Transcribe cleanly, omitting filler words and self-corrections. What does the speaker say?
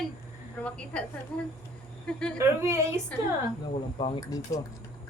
Pero makita tanan. Erwin, ayos ka. Wala, walang pangit dito.